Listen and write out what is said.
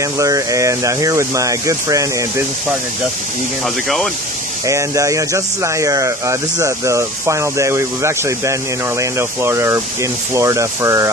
Sandler, and I'm here with my good friend and business partner, Justus Eagan. How's it going? And, you know, Justus and I are, this is the final day. We've actually been in Orlando, Florida, or in Florida for